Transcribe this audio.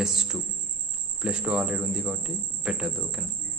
+2 +2 already ఉంది కాబట్టి పెట్టద్దు, ఓకేనా.